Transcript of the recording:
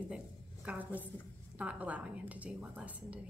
That God was not allowing him to do? What lesson did